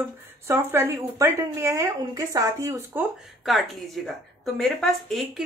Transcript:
Soft वाली ऊपर डंडियां हैं उनके साथ ही उसको काट लीजिएगा। तो मेरे पास 1 किलो।